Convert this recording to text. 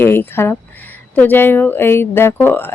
এই খারাপ। তো যাই হোক, এই দেখো।